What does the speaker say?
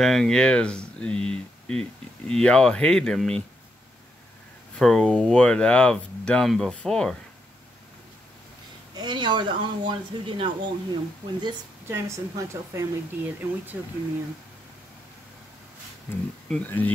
Thing is, y'all hated me for what I've done before. And y'all were the only ones who did not want him when this Jameson Punto family did, and we took him in.